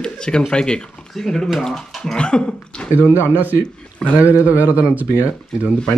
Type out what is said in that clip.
Chicken fry cake. சீக்கிரம் கெட்டு போயிடும். இது வந்து அன்னாசி. நிறைய பேர் ஏதோ வேறு எதாவது நினச்சிப்பீங்க. இது வந்து.